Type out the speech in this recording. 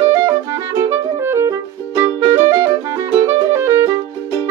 (no speech)